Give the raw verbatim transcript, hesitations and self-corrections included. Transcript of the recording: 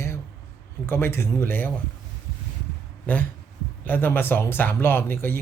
ว มันก็ไม่ถึงอยู่แล้วอะนะ แล้วต้องมาสองสามรอบนี่ก็ยิ่ง